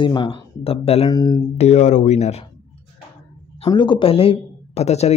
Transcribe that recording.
The Ballon d'Or winner. हम लोग को पहले ही पता चल।